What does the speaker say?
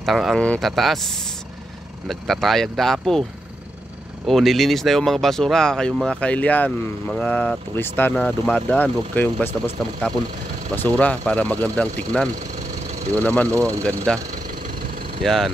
Ang tataas. Nagtatayag da, Apo. Oh, nilinis na yung mga basura, kayong mga kailian, mga turista na dumadaan, huwag kayong basta-basta magtapon basura para magandang tignan. Yun naman, oh, ang ganda. Yan.